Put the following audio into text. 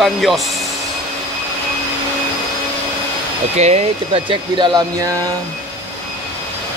Yos. Oke, kita cek di dalamnya.